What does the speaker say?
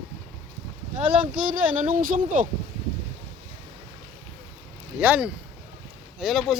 Alang kili, ay nanungsong to. Ayan. Ayan na po.